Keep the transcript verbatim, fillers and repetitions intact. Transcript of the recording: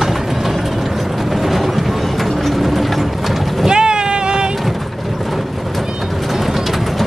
Yay!